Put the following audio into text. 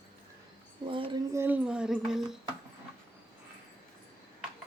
வாருங்கள் வாருங்கள்.